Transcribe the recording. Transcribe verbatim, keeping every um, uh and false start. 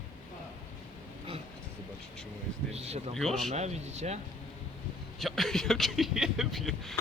Chcę zobaczyć, czy moje zdjęcie. Widzicie tą Już? Koronę, widzicie? Ja, jakie jebie.